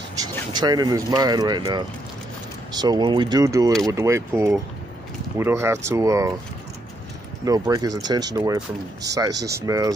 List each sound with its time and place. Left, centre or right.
0.2 s speech: centre
7.4 s speech: centre